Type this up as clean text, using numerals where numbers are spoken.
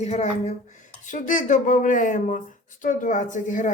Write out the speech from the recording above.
Грамів. Сюди додаємо 120 грамів.